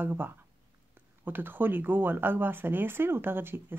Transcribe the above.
4، وتدخلي جوه الأربع سلاسل وتاخدي.